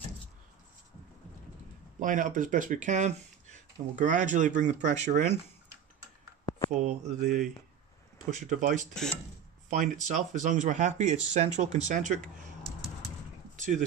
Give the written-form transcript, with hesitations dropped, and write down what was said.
Line it up as best we can, and we'll gradually bring the pressure in for the pusher device to find itself. As long as we're happy, it's central, concentric to the